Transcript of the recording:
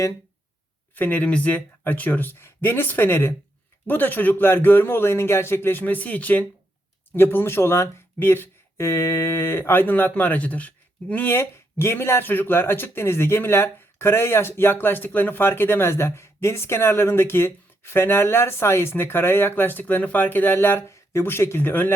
Fenerimizi açıyoruz. Deniz feneri. Bu da çocuklar görme olayının gerçekleşmesi için yapılmış olan bir aydınlatma aracıdır. Niye? Gemiler çocuklar, açık denizde gemiler karaya yaklaştıklarını fark edemezler. Deniz kenarlarındaki fenerler sayesinde karaya yaklaştıklarını fark ederler ve bu şekilde önlemlerini